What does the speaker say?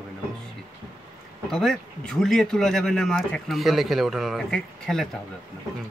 না বড়শি। তবে ঝুলিয়ে তোলা যাবে না মাছ, এক নম্বর। খেলে খেলে ওঠানো লাগবে। একে খেলাতে হবে আপনার।